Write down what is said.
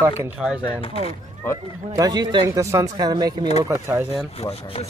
Fucking Tarzan. What? Don't you think the sun's kind of making me look like Tarzan? You are Tarzan.